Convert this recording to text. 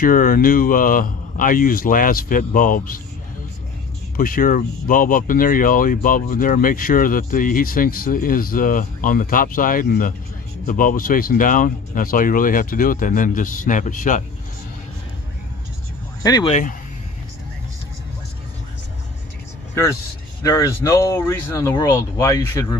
Your new, I use Lasfit bulbs. Push your bulb up in there, your LED bulb up in there. Make sure that the heat sink is on the top side and the bulb is facing down. That's all you really have to do with it, and then just snap it shut. Anyway, there is no reason in the world why you should